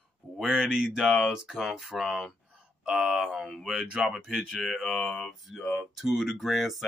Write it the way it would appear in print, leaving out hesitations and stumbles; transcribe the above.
Where these dogs come from. We'll drop a picture of two of the